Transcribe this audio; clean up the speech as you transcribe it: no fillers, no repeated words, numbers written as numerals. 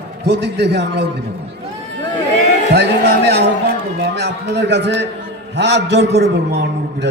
প্রতীক দেখে আমরাও দিব না। তাই জন্য আমি আহ্বান করবো, আমি আপনাদের কাছে হাত জোর করে বলবো আমার মুরব্বীরা।